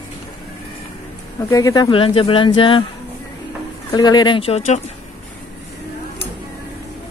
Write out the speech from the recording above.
Oke, kita belanja-belanja. Kali-kali ada yang cocok.